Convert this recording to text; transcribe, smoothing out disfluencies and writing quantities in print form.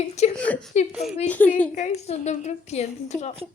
Chciałam się powiedzieć, jakaś na dobre piętro.